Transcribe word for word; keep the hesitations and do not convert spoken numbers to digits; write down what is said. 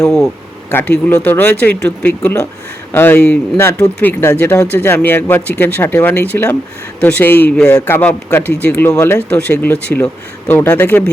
ও কাঠিগুলো তো রয়েছে, ওই টুথপিকগুলো, ওই না টুথপিক না, যেটা হচ্ছে যে আমি একবার চিকেন সাটে বানিয়েছিলাম, তো সেই কাবাব কাঠি যেগুলো বলে, তো সেগুলো ছিল, তো ওটা থেকে।